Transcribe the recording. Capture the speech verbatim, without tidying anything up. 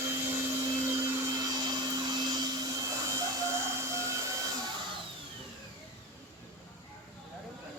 (no speech)